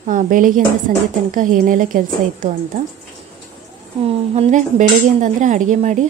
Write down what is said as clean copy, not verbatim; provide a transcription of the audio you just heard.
ಬೆಳಗ್ಗೆಯಿಂದ ಸಂಜೆ ತನಕ ಏನೆಲ್ಲ ಕೆಲಸ ಇತ್ತು ಅಂತ. ಅಂದರೆ ಬೆಳಗ್ಗೆಯಿಂದ ಅಂದರೆ ಅಡುಗೆ ಮಾಡಿ.